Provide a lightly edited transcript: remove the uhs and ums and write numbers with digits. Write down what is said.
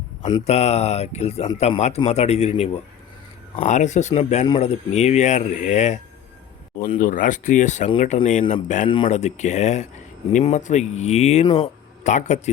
ಅಂಥ ಕೆಲಸ, ಅಂಥ ಮಾತು ಮಾತಾಡಿದ್ದೀರಿ ನೀವು. RSSನ ಬ್ಯಾನ್ ಮಾಡೋದಕ್ಕೆ ನೀವು ಯಾರ್ರೀ? ಒಂದು ರಾಷ್ಟ್ರೀಯ ಸಂಘಟನೆಯನ್ನು ಬ್ಯಾನ್ ಮಾಡೋದಕ್ಕೆ ನಿಮ್ಮ ಹತ್ರ ಏನು ತಾಕತ್ತಿದೆ?